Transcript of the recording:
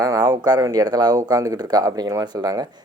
நான் உட்கார வேண்டிய இடத்துல அவ உட்காந்துக்கிட்டு இருக்கா அப்படிங்கிற மாதிரி சொல்கிறாங்க.